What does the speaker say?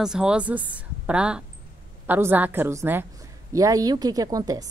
As rosas para os ácaros, né? E aí o que que acontece?